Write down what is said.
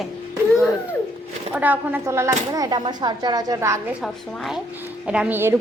Good. ওটা ওখানে তোলা লাগবে না, এটা আমার সচরাচর আগে সবসময় এটা আমি এর।